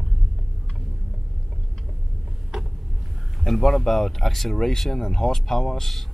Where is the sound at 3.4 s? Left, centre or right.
Centre.